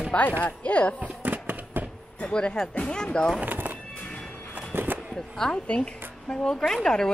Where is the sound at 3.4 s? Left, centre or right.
Right.